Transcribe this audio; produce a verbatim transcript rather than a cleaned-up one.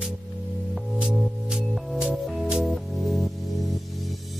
(no speech)